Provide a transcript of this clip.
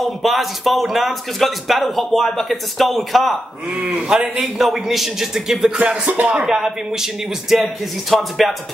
Holding bars, he's folding arms, because I've got this battle hot wired like it's a stolen car. I don't need no ignition just to give the crowd a spark. I have him wishing he was dead because his time's about to